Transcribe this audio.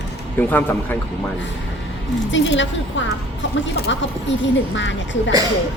ถึงความสำคัญของมัน จริงๆ แล้วคือความเมื่อกี้บอกว่าพอ EP 1มาเนี่ยคือแบบโอ้โห